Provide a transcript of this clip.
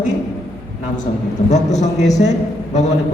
কি? নাম সংকীর্তন। ভক্ত সঙ্গে এসে ভগবানের।